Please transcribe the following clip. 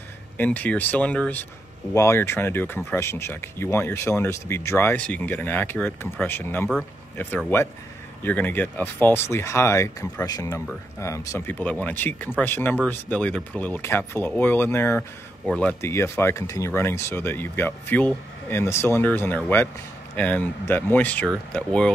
into your cylinders while you're trying to do a compression check. You want your cylinders to be dry so you can get an accurate compression number. If they're wet, you're going to get a falsely high compression number. Some people that want to cheat compression numbers, they'll either put a little cap full of oil in there or let the EFI continue running so that you've got fuel in the cylinders and they're wet, and that moisture, that oil